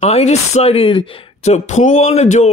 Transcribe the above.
I decided to pull on the door.